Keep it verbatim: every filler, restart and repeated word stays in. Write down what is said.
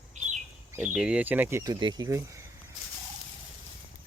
বেরিয়েছে নাকি একটু দেখি কই।